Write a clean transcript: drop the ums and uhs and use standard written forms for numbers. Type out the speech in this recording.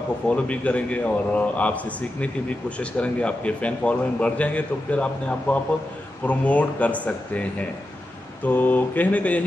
आपको फॉलो भी करेंगे और आपसे सीखने की भी कोशिश करेंगे, आपके फ़ैन फॉलोइंग बढ़ जाएंगे, तो फिर अपने आप को आप प्रमोट कर सकते हैं। तो कहने का यही।